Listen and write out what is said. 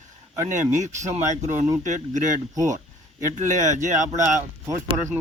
અને mix micronutrient grade 4, એટલે જે આપણા ફોસ્ફરસનું.